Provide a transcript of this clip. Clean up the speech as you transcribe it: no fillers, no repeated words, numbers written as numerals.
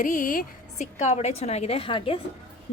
ಸಿಕ್ಕಾಪಟ್ಟೆ ಚೆನ್ನಾಗಿದೆ. ಹಾಗೆ.